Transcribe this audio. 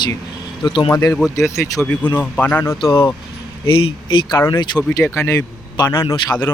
তো তোমাদের উদ্দেশ্যে ছবিগুলো বানানো, তো এই কারণেই ছবিটা এখানে বানানো সাধারণ।